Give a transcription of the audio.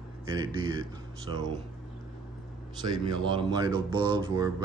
And it did. So saved me a lot of money. Those bulbs were